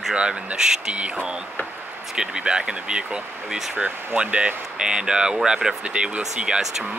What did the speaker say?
Driving the Stih home. It's good to be back in the vehicle, at least for one day. And we'll wrap it up for the day. We'll see you guys tomorrow.